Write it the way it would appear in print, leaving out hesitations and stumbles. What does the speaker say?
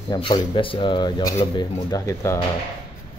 Yang polybase jauh lebih mudah kita.